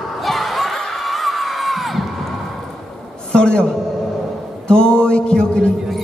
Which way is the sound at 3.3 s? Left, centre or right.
Centre.